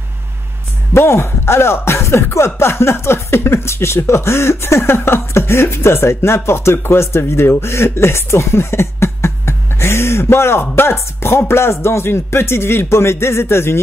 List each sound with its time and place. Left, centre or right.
0.9 s speech: left